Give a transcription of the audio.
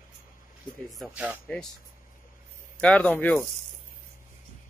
Гардон биё.